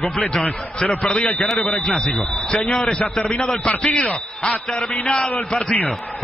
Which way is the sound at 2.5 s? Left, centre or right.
Centre.